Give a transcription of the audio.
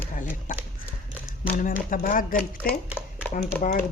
ఇట్ట మనం ఎంత బాగా కలిపితే అంత బాగా.